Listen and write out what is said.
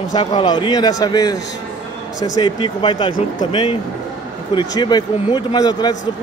Almoçar com a Laurinha, dessa vez o CC Pico vai estar junto também, em Curitiba, e com muito mais atletas do